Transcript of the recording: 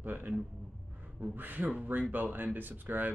And ring bell and subscribe.